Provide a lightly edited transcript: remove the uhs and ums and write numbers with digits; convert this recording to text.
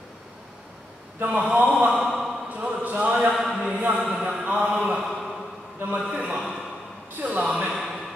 ဓမ္မဟောင်းကကျွန်တော်ကြားရမြင်ရတဲ့အားလုံးကဓမ္မသစ်မှာဖြစ်လာမဲ့။